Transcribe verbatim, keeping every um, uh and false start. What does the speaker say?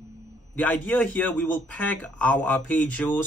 The idea here, we will pack our arpeggios.